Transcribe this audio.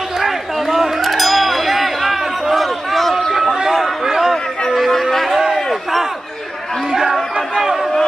Mundur, mundur.